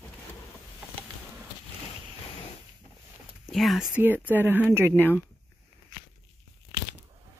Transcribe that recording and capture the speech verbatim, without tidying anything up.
Yeah, see, it's at a hundred now.